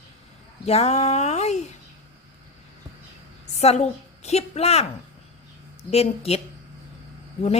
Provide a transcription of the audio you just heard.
ยาย สรุปคลิปล่าง เด่น7อยู่ใน